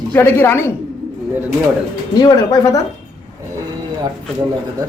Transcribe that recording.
পেয়ারটা কি রানিং? এটা new model. New model, কয় ফেদার? এই 8 ফেদার 9 ফেদার।